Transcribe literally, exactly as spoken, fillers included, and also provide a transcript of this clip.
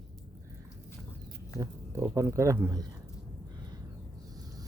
તોફાન કરે મજા.